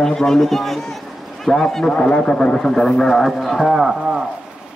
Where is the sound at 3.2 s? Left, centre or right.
Centre.